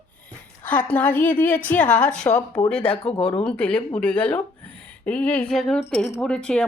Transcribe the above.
হাত নাড়িয়ে দিয়েছি, হাত সব পড়ে দেখো গরম তেলে পুড়ে গেল। এই জায়গায় তেল পড়েছে।